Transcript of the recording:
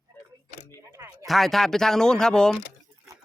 ถ่ายไปทางนู้นครับผม